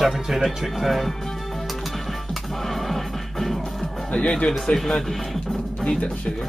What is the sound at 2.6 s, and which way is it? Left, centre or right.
Music, centre.